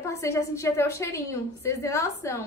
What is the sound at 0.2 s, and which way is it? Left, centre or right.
A woman's voice, centre.